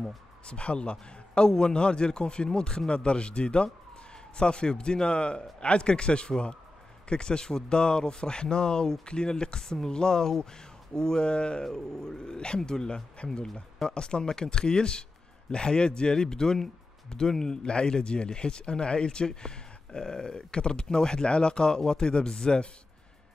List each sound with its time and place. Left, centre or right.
0.5 s a man's voice: left
11.6 s speech: centre